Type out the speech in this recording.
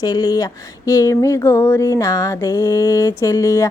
చెలియ, ఏమి గోరినాదే చెలియ.